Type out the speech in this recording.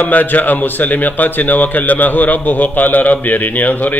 ما جاء موسى لميقاتنا وكلمه ربه قال رب أرني أنظر.